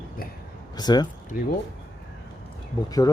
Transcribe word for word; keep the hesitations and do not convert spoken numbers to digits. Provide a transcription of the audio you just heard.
네. 됐어요? 그리고 목표를.